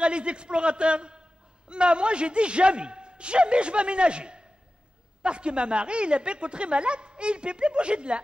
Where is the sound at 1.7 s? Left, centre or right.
Right.